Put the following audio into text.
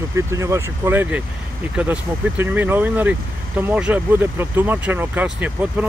U pitanju vaše kolege i kada smo u pitanju mi novinari, to može da bude protumačeno kasnije potpuno.